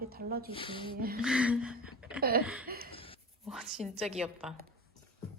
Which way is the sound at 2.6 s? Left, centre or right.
Right.